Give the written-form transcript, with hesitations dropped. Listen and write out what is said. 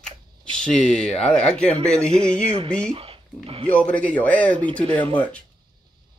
Shit, I can barely hear you, B. You over there get your ass beat too damn much.